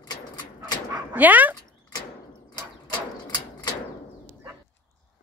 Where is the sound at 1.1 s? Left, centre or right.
Right.